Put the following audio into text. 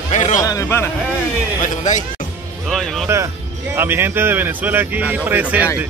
Perro. Mi pana. Oye, ¿cómo está? A mi gente de Venezuela aquí presente.